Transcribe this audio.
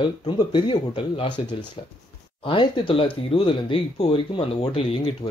ரொம்ப பெரிய hotel loss ஏஞ்சல்ஸில். 1920லேருந்து இப்போ வரைக்கும் அந்த ஹோட்டல் இயங்கிட்டு வருது.